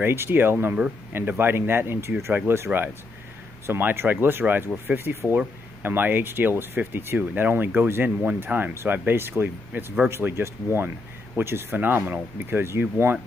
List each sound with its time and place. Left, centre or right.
0.0 s speech: right